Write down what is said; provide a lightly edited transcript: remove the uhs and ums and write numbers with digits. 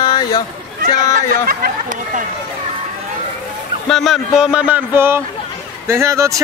加油，加油！慢慢剥，慢慢剥，等一下都。